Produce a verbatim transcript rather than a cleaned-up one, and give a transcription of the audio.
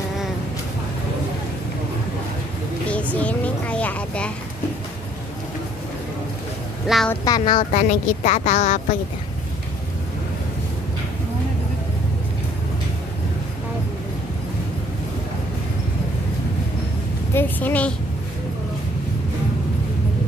Di sini kayak ada lautan-lautannya kita atau apa gitu. Di sini.